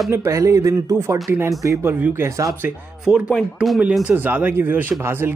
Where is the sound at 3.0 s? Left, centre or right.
Centre.